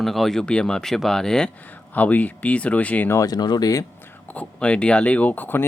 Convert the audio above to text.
နှစ်ခေါက်ရွတ်ပြရမှာဖြစ်ပါတယ်ဟုတ်ပြီပြီးဆိုလို့ရှိရင်တော့ကျွန်တော်တို့တွေအဲဒီဟာလေးကို